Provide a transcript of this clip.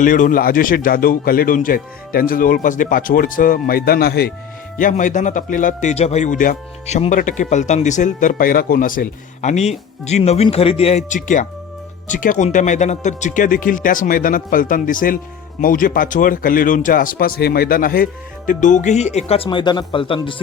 कलेढोणला अजय शेठ जाधव कलेढोणचे आहेत, त्यांच्या जवळपास जे पाचवडचं मैदान आहे, या मैदानात आपल्याला तेजाभाई उद्या 100% पलतान दिसेल. तर पैरा कोण असेल? आणि जी नवीन खरेदी आहे चिक्या, चिक्या कोणत्या मैदानात? तर चिक्या देखील त्याच मैदानात पलतान दिसेल. मौजे पाचवड कलेढोणच्या आसपास हे मैदान आहे. ते दोघेही एकाच मैदानात पलतान दिसतील.